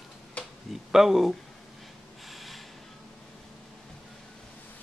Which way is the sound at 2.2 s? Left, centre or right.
Centre.